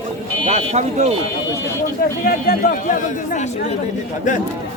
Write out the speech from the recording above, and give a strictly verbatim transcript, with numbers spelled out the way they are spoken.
গাছ খাবি তো। পঞ্চাশ টাকা দশ টাকা।